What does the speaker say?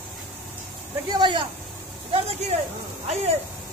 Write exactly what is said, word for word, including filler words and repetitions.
देखिए भैया, इधर देखिए, आइए।